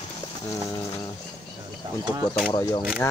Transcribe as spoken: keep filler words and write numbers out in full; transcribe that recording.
Eh, untuk gotong royongnya.